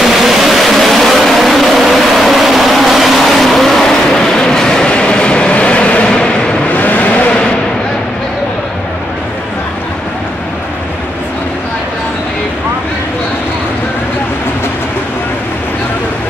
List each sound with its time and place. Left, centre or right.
0.1 s vehicle: centre
6.7 s vehicle: left